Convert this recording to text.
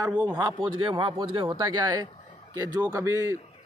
वो वहाँ पहुँच गए, वहाँ पहुँच गए। होता क्या है कि जो कभी